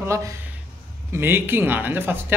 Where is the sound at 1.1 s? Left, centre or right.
Right.